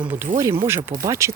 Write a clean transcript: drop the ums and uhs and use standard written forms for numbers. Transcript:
Дворі може побачити.